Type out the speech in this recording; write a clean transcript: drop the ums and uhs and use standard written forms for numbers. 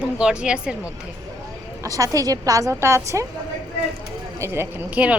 গর্জিয়াসের মধ্যে। আর সাথে যে প্লাজোটা আছে, এই যে দেখেন ঘের।